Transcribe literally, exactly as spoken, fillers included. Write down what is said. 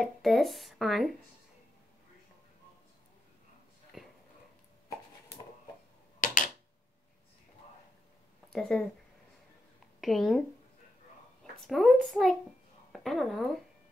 Put this on. This is green. It smells like, I don't know.